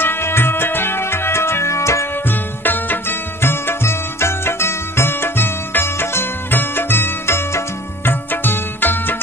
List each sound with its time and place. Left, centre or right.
0.0 s music: left
2.2 s music: left